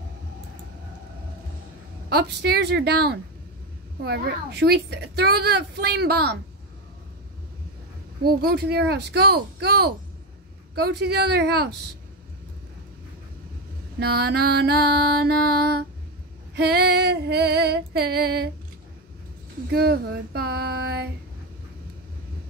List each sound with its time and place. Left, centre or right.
2.0 s a woman's voice: right
8.2 s a woman's voice: right
13.9 s a woman's voice: right
19.7 s a woman's voice: right